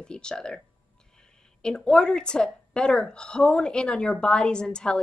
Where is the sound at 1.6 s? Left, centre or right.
Centre.